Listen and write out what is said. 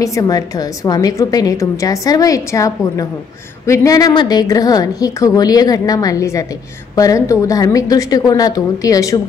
समर्थ. स्वामी कृपेने तुमच्या सर्व इच्छा पूर्ण हो. विज्ञानामध्ये ग्रहण ही खगोलीय घटना मानली जाते, परंतु धार्मिक दृष्टिकोनातून ती अशुभ.